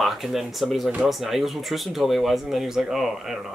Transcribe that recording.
And then somebody was like, no, it's not. He goes, well, Tristan told me it was. And then he was like, oh, I don't know.